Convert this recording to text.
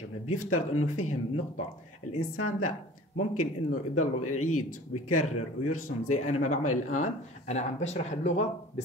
بيفترض انه فهم نقطة. الإنسان لا، ممكن انه يضل يعيد ويكرر ويرسم زي أنا ما بعمل الآن. أنا عم بشرح اللغة.